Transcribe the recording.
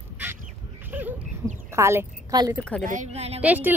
खा ले, खा ले, तू खा के देख। टेस्टी।